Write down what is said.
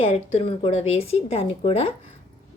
Carrot తురుమును కూడా వేసి దాన్ని కూడా.